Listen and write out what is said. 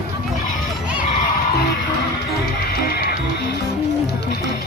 Sini.